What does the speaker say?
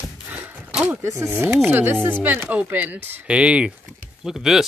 Oh, this is, so this has been opened. Hey, look at this.